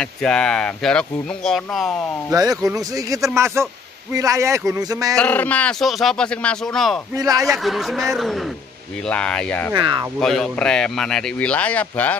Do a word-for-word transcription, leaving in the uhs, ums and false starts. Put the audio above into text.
Lumajang, daerah gunung kono. Lah ya gunung iki termasuk wilayah Gunung Semeru. Termasuk sapa sing masukno? Wilayah Gunung Semeru. Wilayah. Ngawur. Koyok preman adik wilayah bar.